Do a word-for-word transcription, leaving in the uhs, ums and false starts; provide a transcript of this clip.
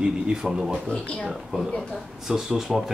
Eat, eat from the water. He eat Yeah, from the water. So so small.